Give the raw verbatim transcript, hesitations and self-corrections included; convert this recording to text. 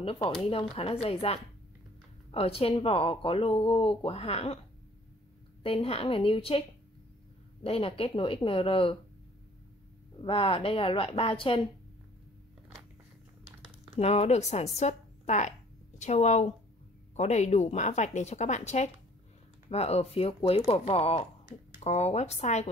Lớp vỏ ni lông khá là dày dặn. Ở trên vỏ có logo của hãng, tên hãng là Neutrik. Đây là kết nối ích lờ rờ và đây là loại ba chân. Nó được sản xuất tại châu Âu, có đầy đủ mã vạch để cho các bạn check. Và ở phía cuối của vỏ có website của.